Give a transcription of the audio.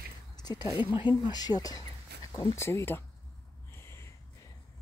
Was die da immer hinmarschiert. Da kommt sie wieder.